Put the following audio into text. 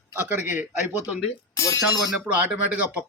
అక్కడికి అయిపోతుంది. వర్షాలు పడినప్పుడు ఆటోమేటిక్గా.